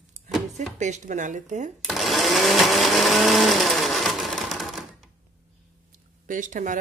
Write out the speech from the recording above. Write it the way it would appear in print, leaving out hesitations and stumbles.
हम इसे पेस्ट बना लेते हैं। पेस्ट हमारा।